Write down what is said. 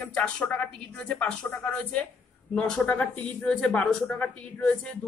400 টাকার টিকিট রয়েছে, 500 টাকা রয়েছে, 900 টাকার টিকিট রয়েছে, 1200 টাকার টিকিট রয়েছে।